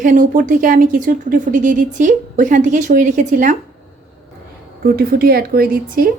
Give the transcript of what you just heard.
এখানে উপর থেকে আমি কিছু টুটি ফুটি দিয়ে দিচ্ছি, ওইখান থেকে সরিয়ে রেখেছিলাম। টুটি ফুটি অ্যাড করে দিচ্ছি।